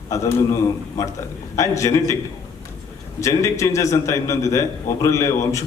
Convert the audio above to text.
ಅದರಲ್ಲೂ ಮಾಡ್ತಾ ಇದ್ವಿ. And genetic changes ಅಂತ ಇನ್ನೊಂದಿದೆ. ಒಬ್ಬರಲ್ಲಿ ವಂಶ.